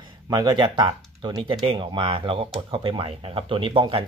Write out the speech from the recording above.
มันก็จะตัดตัวนี้จะเด้งออกมา เราก็กดเข้าไปใหม่นะครับ ตัวนี้ป้องกัน